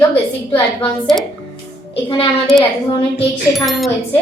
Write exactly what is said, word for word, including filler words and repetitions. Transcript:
Basic to অ্যাডভান্সের। এখানে আমাদের এত ধরনের কেক শেখানো হয়েছে।